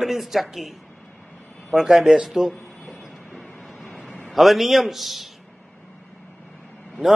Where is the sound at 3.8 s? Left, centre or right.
Centre.